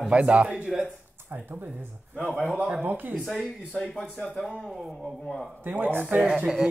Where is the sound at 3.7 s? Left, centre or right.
Centre.